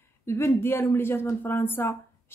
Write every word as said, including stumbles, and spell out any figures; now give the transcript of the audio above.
البنت ديالهم اللي جات من فرنسا.